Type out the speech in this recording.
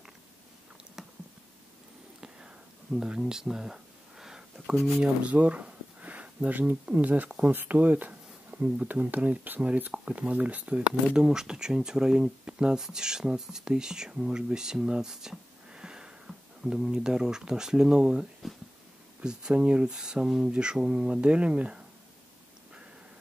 Даже не знаю. Такой мини-обзор. Даже не знаю, сколько он стоит. Надо будет в интернете посмотреть, сколько эта модель стоит. Но я думаю, что что-нибудь в районе 15-16 тысяч, может быть 17. Думаю, не дороже, потому что Lenovo позиционируется самыми дешевыми моделями.